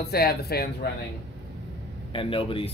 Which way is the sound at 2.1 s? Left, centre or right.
Left.